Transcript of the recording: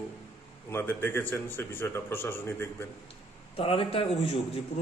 ওনাদের ডেকেছেন, সে বিষয়টা প্রশাসনই দেখবেন। তার আরেকটা অভিযোগ যে।